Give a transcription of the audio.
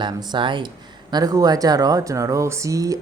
Site။ နောက်တစ်ခုကကြတော့ကျွန်တော်တို့ ဆီး။